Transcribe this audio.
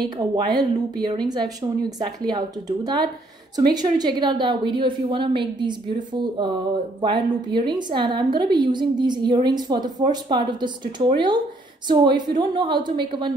Make a wire loop earrings. I've shown you exactly how to do that. So make sure you check it out, that video, if you want to make these beautiful wire loop earrings. And I'm going to be using these earrings for the first part of this tutorial. So if you don't know how to make a one